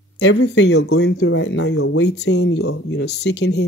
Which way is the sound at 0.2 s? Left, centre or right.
Left.